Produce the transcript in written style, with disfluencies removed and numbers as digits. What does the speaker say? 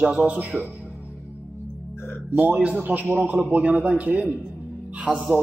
Jazosi shu. Moizni toshbo'ron qilib bo'lganidan keyin Hazzo.